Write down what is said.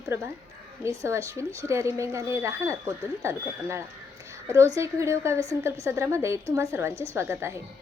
प्रभात. मी सौ अश्विनी श्रीहरी मेंगाने, राहणार कोतोली, तालुका पन्हाळा. रोज एक व्हिडिओ काव्यसंकल्प सदरामध्ये तुम्हा सर्वांचे स्वागत आहे.